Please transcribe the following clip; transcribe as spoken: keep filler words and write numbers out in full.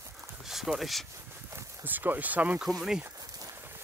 The Scottish, the Scottish Salmon Company.